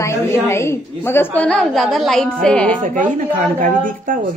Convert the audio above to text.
भाई, मगर उसको ना ज्यादा लाइट से है। सका ही ना, खान का भी दिखता होगा।